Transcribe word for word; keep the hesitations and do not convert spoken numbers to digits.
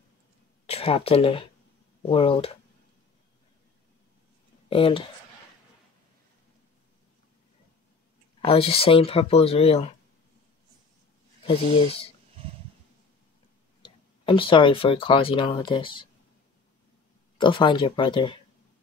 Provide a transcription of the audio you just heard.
Trapped in the world. And I was just saying purple is real. 'Cause he is. I'm sorry for causing all of this. Go find your brother.